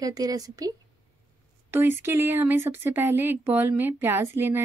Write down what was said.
करते हैं रेसिपी। तो इसके लिए हमें सबसे पहले एक बॉल में प्याज लेना है।